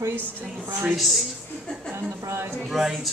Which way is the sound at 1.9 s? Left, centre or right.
Right.